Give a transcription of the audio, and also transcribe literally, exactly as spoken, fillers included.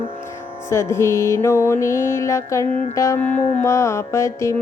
सधेनो नीलकण्ठम् उमापतिं।